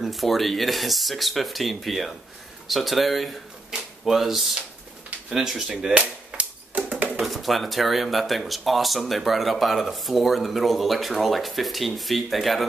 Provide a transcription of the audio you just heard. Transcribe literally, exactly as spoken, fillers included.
forty. It is six fifteen p m So today was an interesting day with the planetarium. That thing was awesome. They brought it up out of the floor in the middle of the lecture hall, like fifteen feet. They got it.